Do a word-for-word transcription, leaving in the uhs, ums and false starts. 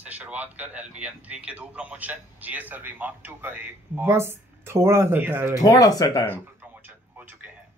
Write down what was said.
से शुरुआत कर L V M three के दो promotion, G S L V Mark two का एक बस थोड़ा सा टाइम, थोड़ा सा टाइम। प्रमोशन हो चुके हैं।